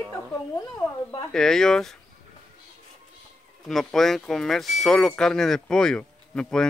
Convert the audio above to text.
Con uno va. Ellos no pueden comer solo carne de pollo, no pueden.